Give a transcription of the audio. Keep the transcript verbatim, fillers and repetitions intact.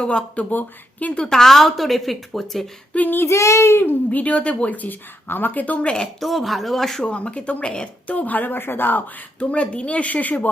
বক্তব্য, কিন্তু তাও তোর এফেক্ট পড়ছে। তুই নিজেই ভিডিওতে বলছিস, আমাকে তোমরা এত ভালোবাসো, আমাকে তোমরা এত ভালোবাসা দাও, তোমরা দিনের শেষে।